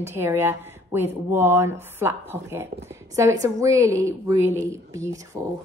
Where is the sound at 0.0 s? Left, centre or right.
Centre.